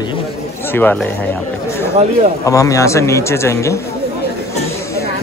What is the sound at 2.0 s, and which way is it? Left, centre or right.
Speech, right.